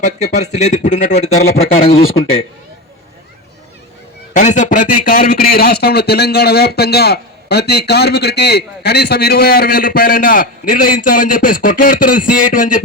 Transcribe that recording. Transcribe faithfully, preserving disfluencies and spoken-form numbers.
బతికే పరిస్థితి లేదు ఇప్పుడు ఉన్నటువంటి ధరల ప్రకారంగా చూసుకుంటే. కనీసం ప్రతి కార్మికుడి, రాష్ట్రంలో తెలంగాణ వ్యాప్తంగా ప్రతి కార్మికుడికి కనీసం ఇరవై ఆరు వేల రూపాయలైనా నిర్ణయించాలని చెప్పేసి కొట్లాడుతున్నది సిఐటి అని చెప్పి.